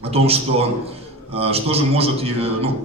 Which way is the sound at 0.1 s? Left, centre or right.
Centre.